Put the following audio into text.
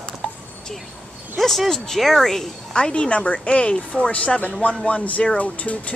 Jerry. This is Jerry, ID number A4711022.